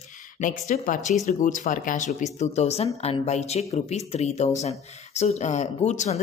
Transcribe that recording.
Next, purchased goods for cash ₹2,000 and by cheque ₹3,000. So goods வந்து.